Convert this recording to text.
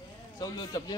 Sao vô chụp với.